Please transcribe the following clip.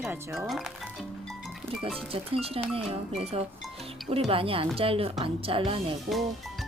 하죠. 뿌리가 진짜 튼실하네요. 그래서 뿌리 많이 안 잘라내고.